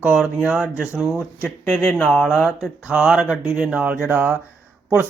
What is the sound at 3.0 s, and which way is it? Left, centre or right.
A man's voice, centre.